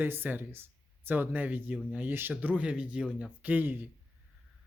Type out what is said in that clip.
Сервіс. Це одне відділення. Є ще друге відділення в Києві.